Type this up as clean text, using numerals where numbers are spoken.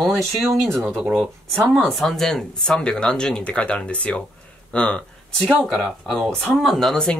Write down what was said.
このね、収容人数のところ、33,300何十人って書いてあるんですよ。うん。違うから、3万7000